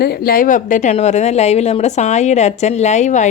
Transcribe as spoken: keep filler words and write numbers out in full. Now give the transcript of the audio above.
Live update ആണ് പറയുന്നത്. ലൈവിൽ നമ്മുടെ സായിയുടെ അച്ഛൻ ലൈവായിട്ട്.